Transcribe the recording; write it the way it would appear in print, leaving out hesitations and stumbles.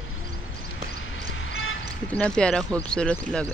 कितना प्यारा खूबसूरत लग।